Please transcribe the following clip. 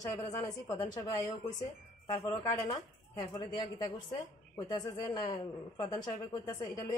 সাহেবের জানাইছি, প্রধান সাহেব আইও কইছে, তারপরেও কাটে না। এরপরে দিয়া গীতা করছে, কইতাছে যে না, প্রধান সাহেবে কইতাছে এটা লইয়া।